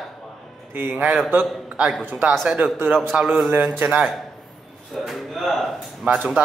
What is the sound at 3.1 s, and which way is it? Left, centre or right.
Speech, right.